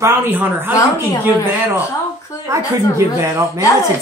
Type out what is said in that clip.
Bounty Hunter. How you can give that up? How could I couldn't give that up, man. That's a